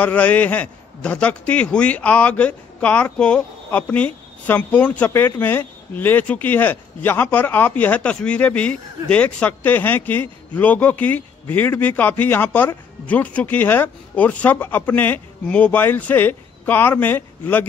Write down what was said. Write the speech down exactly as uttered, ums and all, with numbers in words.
रहे हैं। धधकती हुई आग कार को अपनी संपूर्ण चपेट में ले चुकी है। यहाँ पर आप यह तस्वीरें भी देख सकते हैं कि लोगों की भीड़ भी काफी यहाँ पर जुट चुकी है और सब अपने मोबाइल से कार में लगी।